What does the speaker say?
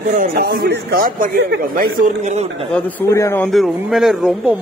மைசூருங்கிறத விட்டுட்டேன். அதாவது சூர்யானை வந்து உண்மையிலே ரொம்ப.